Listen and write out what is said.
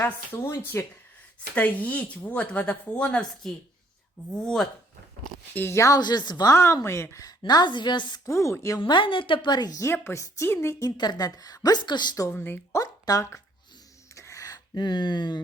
Красунчик стоїть, вот, водафоновський. Вот. І я вже з вами на зв'язку. І в мене тепер є постійний інтернет. Безкоштовний. От так.